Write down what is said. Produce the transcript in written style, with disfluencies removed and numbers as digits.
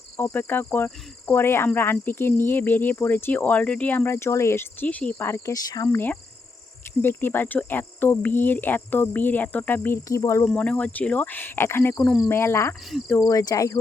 অপেক্ষা করে আমরা আন্টিকে নিয়ে বেরিয়ে পড়েছি। অলরেডি আমরা চলে এসেছি সেই পার্কের সামনে। দেখতে পাচ্ছ এত ভিড়, এত ভিড়, এতটা ভিড় কি বলবো, মনে হচ্ছিল এখানে কোনো মেলা। তো যাই হোক।